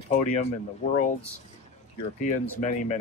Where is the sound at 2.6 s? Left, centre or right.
Left.